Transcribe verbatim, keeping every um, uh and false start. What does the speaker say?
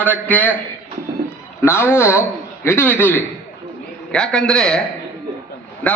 ಮಾಡೋಕ್ಕೆ ನಾವು ಎಡವಿದ್ದೀವಿ. ಯಾಕಂದರೆ.